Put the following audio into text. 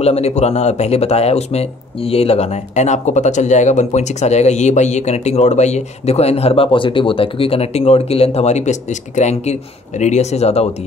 मैंने पुराना पहले बताया है, उसमें ये लगाना है। एन आपको पता चल जाएगा 1.6 आ जाएगा, ये बाई ये connecting rod by ये। देखो एन हर बार पॉजिटिव होता है क्योंकि कनेक्टिंग रॉड की लेंथ हमारी इसकी क्रैंक की रेडियस से ज़्यादा होती है।